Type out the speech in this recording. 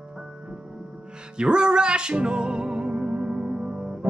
You're irrational.